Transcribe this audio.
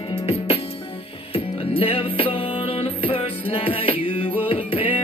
I never thought on the first night you would.